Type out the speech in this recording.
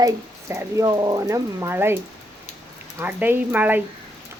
சரியான மழை, அடைமழை.